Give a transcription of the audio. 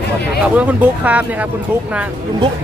ขอบคุณคุณบุ๊คครับนี่ครับคุณบุ๊คนะคุณบุ๊ค